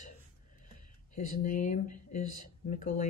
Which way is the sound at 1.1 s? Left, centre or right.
Centre.